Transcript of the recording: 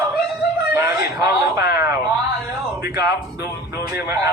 มาผิดห้องหรือเปล่า พี่ก๊อฟดูดูสิมา